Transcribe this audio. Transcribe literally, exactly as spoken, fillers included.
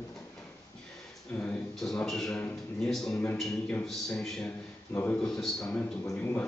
To znaczy, że nie jest on męczennikiem w sensie Nowego Testamentu, bo nie umarł.